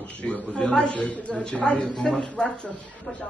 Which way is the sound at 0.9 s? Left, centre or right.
Left.